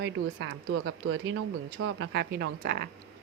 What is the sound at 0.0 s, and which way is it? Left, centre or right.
A woman's voice, right.